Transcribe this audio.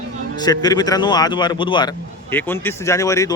शेतकरी मित्रांनो, आज वार बुधवार, 29 जानेवारी.